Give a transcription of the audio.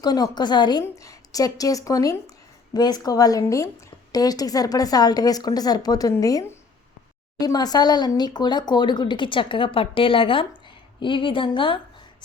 ఒక్కసారి చెక్ చేసుకొని వేసుకోవాలండి. టేస్ట్కి సరిపడా సాల్ట్ వేసుకుంటే సరిపోతుంది. ఈ మసాలాలన్నీ కూడా కోడిగుడ్డుకి చక్కగా పట్టేలాగా ఈ విధంగా.